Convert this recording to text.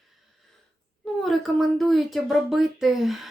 Ну, рекомендують обробити.